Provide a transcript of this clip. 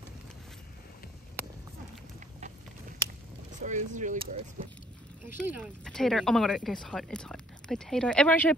Sorry, this is really gross. Actually, no. Potato. Oh my god, it goes hot. It's hot. Potato. Everyone should.